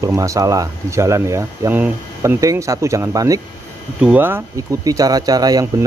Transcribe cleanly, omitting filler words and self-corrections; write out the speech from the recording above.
Bermasalah di jalan ya. Yang penting satu, jangan panik. Dua, ikuti cara-cara yang benar.